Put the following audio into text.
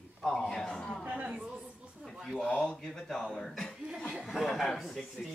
Yes. If you all give a dollar, We'll have 60.